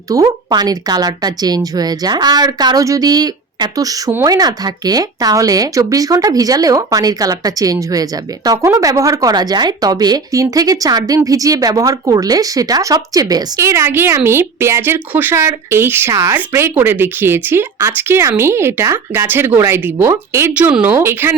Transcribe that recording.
পানির কালারটা চেঞ্জ হয়ে যায়। আর কারো যদি এত সময় না থাকে তাহলে 24 ঘন্টা ভিজালেও পানির কালারটা চেঞ্জ হয়ে যাবে, তখনও ব্যবহার করা যায়। তবে 3 থেকে 4 দিন ভিজিয়ে ব্যবহার করলে সেটা সবচেয়ে বেস্ট। এর আগে আমি পেঁয়াজের খোসার এই সার স্প্রে করে দেখিয়েছি, আজকে আমি এটা গাছের গোড়ায় দিব। এর জন্য এখানে